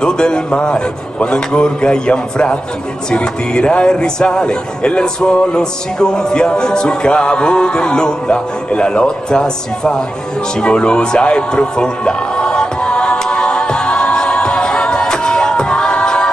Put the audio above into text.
Del mare, quando ingorga gli anfratti, si ritira e risale e il lenzuolo si gonfia sul cavo dell'onda e la lotta si fa scivolosa e profonda.